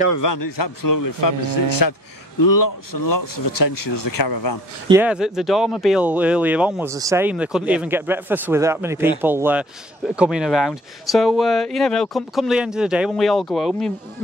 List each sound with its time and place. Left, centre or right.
0.1 s speech: left
4.8 s speech: centre